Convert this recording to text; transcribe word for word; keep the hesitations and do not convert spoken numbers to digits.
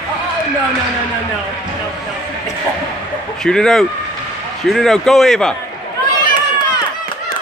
Oh, no, no, no, no, no. No, no. Shoot it out. Shoot it out. Go, Ava. Go, Ava!